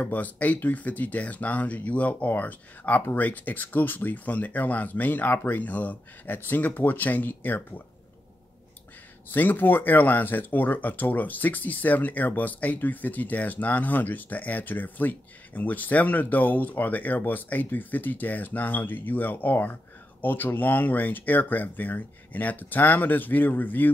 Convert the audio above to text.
Airbus A350-900ULRs operates exclusively from the airline's main operating hub at Singapore Changi Airport. Singapore Airlines has ordered a total of 67 Airbus A350-900s to add to their fleet, in which 7 of those are the Airbus A350-900ULR ultra long-range aircraft variant, and at the time of this video review,